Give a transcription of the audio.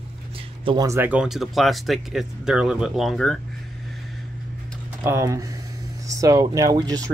The ones that go into the plastic, they're a little bit longer. So now we just